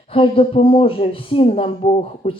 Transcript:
Хай допоможе всім нам Бог у